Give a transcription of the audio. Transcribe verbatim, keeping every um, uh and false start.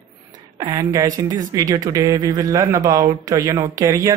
And guys, in this video today we will learn about uh, you know career.